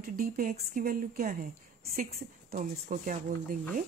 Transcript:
D पे x की value क्या है, 6, तो हम इसको क्या बोल देंगे?